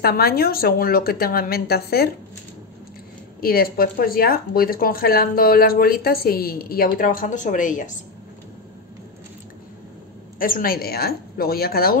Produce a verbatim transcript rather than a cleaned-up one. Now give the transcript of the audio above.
Tamaños según lo que tenga en mente hacer. Y después pues ya voy descongelando las bolitas y, y ya voy trabajando sobre ellas. Es una idea, ¿eh? Luego ya cada uno.